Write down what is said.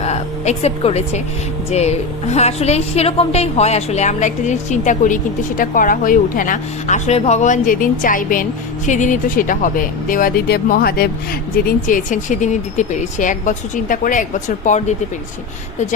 Accept করেছে যে আসলে সেরকমটাই হয়। আসলে আমরা একটা জিনিস চিন্তা করি কিন্তু সেটা করা হয়ে ওঠে না। আসলে ভগবান যেদিন চাইবেন সেদিনই তো সেটা হবে। দেবাদিদেব মহাদেব যেদিন চেয়েছেন সেদিনই দিতে পেরেছি। এক বছর চিন্তা করে এক বছর পর দিতে পেরেছি। তো।